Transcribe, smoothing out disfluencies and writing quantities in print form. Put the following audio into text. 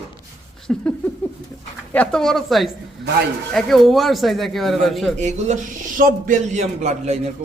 এত বড় সাইজ ভাই, একে ওভার সাইজ একেবারে। দর্শক, এগুলো সব বেলজিয়াম ব্লাড লাইনের।